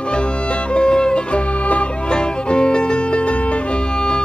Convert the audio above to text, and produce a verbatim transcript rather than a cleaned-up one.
(no speech)